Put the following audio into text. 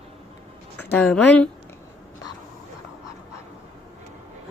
그 다음은 바로.